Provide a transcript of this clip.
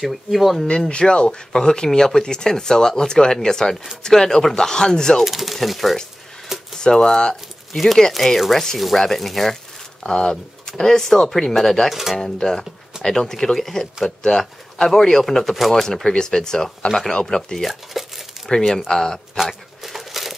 To Evil Ninjo for hooking me up with these tins. So let's go ahead and get started. Let's go ahead and open up the Hanzo tin first. So you do get a Rescue Rabbit in here. And it is still a pretty meta deck, and I don't think it'll get hit. But I've already opened up the promos in a previous vid, so I'm not going to open up the premium pack.